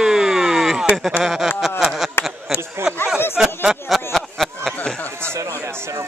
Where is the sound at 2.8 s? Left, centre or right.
Right.